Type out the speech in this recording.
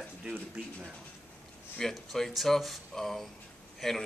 To do to beat Maryland? We have to play tough, handle.